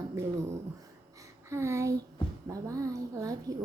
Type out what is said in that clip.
Below. Hi, bye bye, love you.